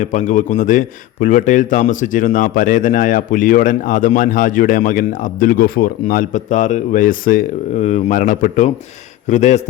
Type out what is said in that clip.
പങ്കുവെക്കുന്നത്. പുൽവെട്ടയിൽ താമസിച്ചിരുന്ന പരേതനായ പുലിയോടൻ ആദമാൻ ഹാജിയുടെ മകൻ അബ്ദുൽ ഗഫൂർ 46 വയസ്സ് മരണപ്പെട്ടു. ഹൃദയ.